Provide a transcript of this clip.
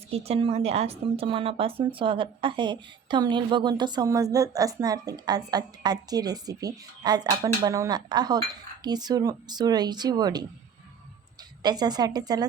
किचनमध्ये आज तुमचं मनापासून स्वागत आहे. थंबनेल बघून तर समजलंच असणार आजची रेसिपी. आज आपण बनवणार आहोत की सुरळीची वडी. त्याच्यासाठी चला.